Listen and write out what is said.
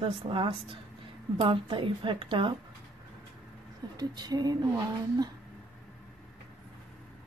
This last bump that you picked up. So you have to chain one.